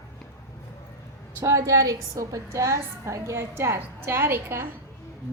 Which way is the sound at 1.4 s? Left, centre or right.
Right.